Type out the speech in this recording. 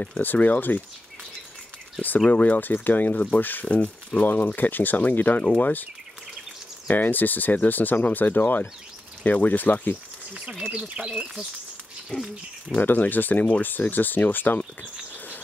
That's the reality. It's the real reality of going into the bush and relying on catching something. You don't always. Our ancestors had this and sometimes they died. Yeah, we're just lucky. I'm so happy this button exists. No, it doesn't exist anymore, it just exists in your stomach.